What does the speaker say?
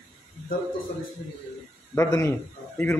दर्द तो सर इसमें नहीं है। दर्द नहीं है। नहीं फिर।